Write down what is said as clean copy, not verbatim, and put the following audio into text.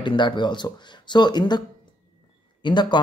In that way also. So in the